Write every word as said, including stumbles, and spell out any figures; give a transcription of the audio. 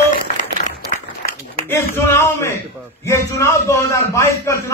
इस चुनाव में, ये चुनाव दो हज़ार बाईस का चुनाव।